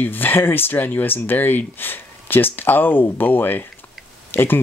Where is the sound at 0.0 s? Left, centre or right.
Left.